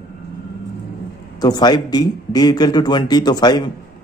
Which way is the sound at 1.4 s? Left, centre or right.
Centre.